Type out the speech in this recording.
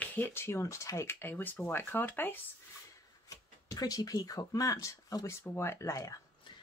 kit, you want to take a Whisper White card base, Pretty Peacock mat, a Whisper White layer.